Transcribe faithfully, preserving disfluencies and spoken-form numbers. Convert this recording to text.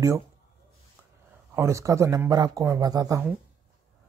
और इसका तो नंबर आपको मैं बताता हूँ।